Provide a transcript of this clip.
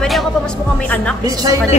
Pwede ako pa mas mukhang may anak kaysa sa kanya.